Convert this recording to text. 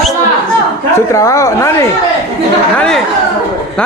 Su trabajo, Nani. Nani.